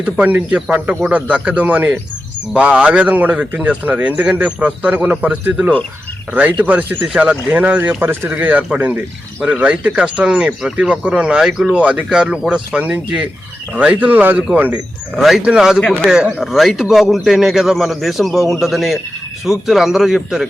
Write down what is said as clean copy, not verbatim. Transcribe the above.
రైతు పండించే పంట కూడా దక్కదమని ఆవేదన కూడా వ్యక్తం చేస్తున్నారు. ఎందుకంటే ప్రస్తుతానికి ఉన్న పరిస్థితుల్లో రైతు పరిస్థితి చాలా దీన పరిస్థితిగా ఏర్పడింది. మరి రైతు కష్టాలని ప్రతి ఒక్కరూ నాయకులు, అధికారులు కూడా స్పందించి రైతులను ఆదుకోండి. రైతులను ఆదుకుంటే రైతు బాగుంటేనే కదా మన దేశం బాగుంటుందని సూక్తులు అందరూ చెప్తారు.